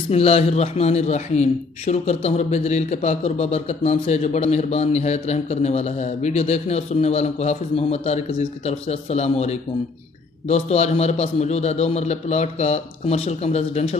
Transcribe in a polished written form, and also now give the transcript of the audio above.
बिस्मिल्लाहिर्रहमानिर्रहीम। शुरू करता हूँ रब्बे जलील के पाक और बाबरकत नाम से, जो बड़ा मेहरबान निहायत रहम करने वाला है। वीडियो देखने और सुनने वालों को हाफिज़ मोहम्मद तारिक अजीज़ की तरफ से अस्सलाम वालेकुम। दोस्तों, आज हमारे पास मौजूद है 2 मरले प्लाट का कमर्शियल कम रेजिडेंशियल।